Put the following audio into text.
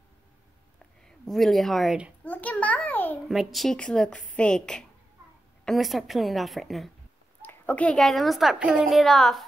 Really hard. Look at mine. My cheeks look fake. I'm going to start peeling it off right now. Okay, guys, I'm going to start peeling it off.